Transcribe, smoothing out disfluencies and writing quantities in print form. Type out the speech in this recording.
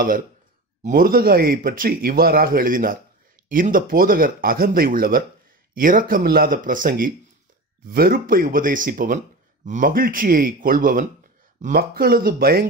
அவர் மொர்தெகாயை பற்றி இவ்வாறாக எழுதினார்: இந்த போதகர் அகந்தை உள்ளவர், இரக்கமில்லாத பிரசங்கி, வெறுப்பை உபதேசிப்பவன், மகிழ்ச்சியை கொள்பவன், மக்களது